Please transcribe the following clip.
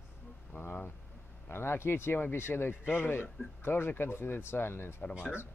А на какие темы беседовать, тоже конфиденциальная информация.